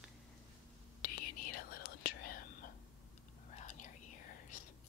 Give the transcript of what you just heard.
Do you need a little trim around your ears?